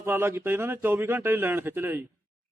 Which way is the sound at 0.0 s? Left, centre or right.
Right.